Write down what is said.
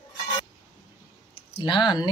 ఇలా అన్ని.